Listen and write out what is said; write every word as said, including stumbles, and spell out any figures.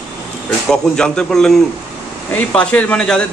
কখন জানতে পারলেন? এই পাশের মানে যাদের।